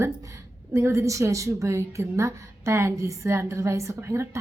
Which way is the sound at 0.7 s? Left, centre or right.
Right.